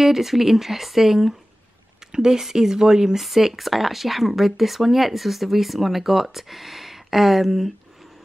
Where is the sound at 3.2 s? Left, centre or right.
Centre.